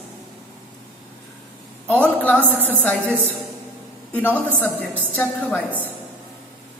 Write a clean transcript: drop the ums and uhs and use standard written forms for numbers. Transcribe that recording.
All class exercises in all the subjects chapter wise.